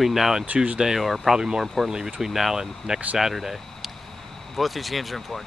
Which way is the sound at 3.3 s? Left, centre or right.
Centre.